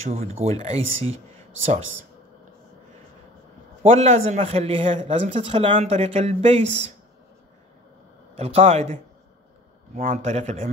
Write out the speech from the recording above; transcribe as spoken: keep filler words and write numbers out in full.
نشوف تقول AC source. وين لازم أخليها؟ لازم تدخل عن طريق ال base، القاعدة، مو عن طريق.